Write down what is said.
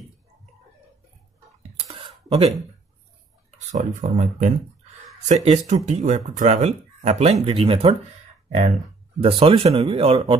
Okay, sorry for my pen. Say S to T we have to travel applying greedy method, and the solution will be, or